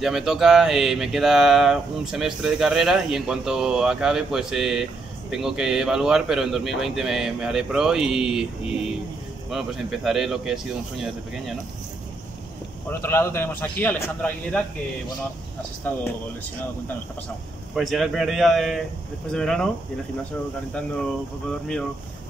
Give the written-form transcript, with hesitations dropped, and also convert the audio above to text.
Ya me toca, me queda un semestre de carrera y en cuanto acabe pues tengo que evaluar, pero en 2020 me haré pro y bueno, pues empezaré lo que ha sido un sueño desde pequeño, ¿no? Por otro lado tenemos aquí a Alejandro Aguilera, que bueno, has estado lesionado, cuéntanos qué ha pasado. Pues llegué el primer día después de verano y en el gimnasio calentando un poco dormido.